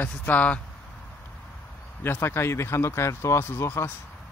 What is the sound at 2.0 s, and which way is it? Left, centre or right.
Speech, left.